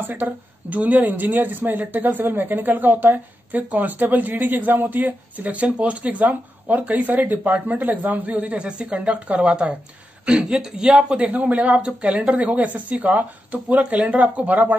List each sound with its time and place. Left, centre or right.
0.1 s speech: right